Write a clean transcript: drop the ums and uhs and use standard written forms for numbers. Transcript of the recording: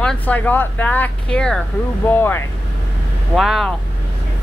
Once I got back here, oh boy. Wow.